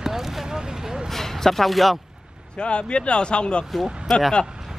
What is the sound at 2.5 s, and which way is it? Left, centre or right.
Speech, left.